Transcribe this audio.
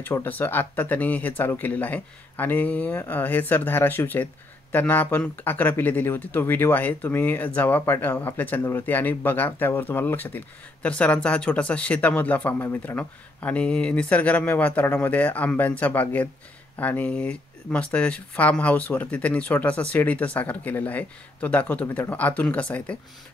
छोटंसं आत्ता त्यांनी हे चालू केलेलं आहे. आणि हे सर धाराशिवचे आहेत, त्यांना आपण 11 पिले दिली होती. तो व्हिडिओ आहे, तुम्ही जावा आपल्या चॅनलवरती आणि बघा, त्यावर तुम्हाला लक्षात येईल. तर सरांचा हा छोटासा शेतामधला फार्म आहे मित्रांनो, आणि निसर्गरम्य वातावरणामध्ये आंब्यांच्या बागेत आणि मस्त फार्म हाऊसवरती त्यांनी छोटासा शेड इथं साकार केलेला आहे. तो दाखवतो मित्रांनो आतून कसा आहे ते.